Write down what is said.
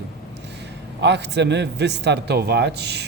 A chcemy wystartować.